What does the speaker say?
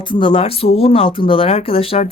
Altındalar, soğuğun altındalar arkadaşlar.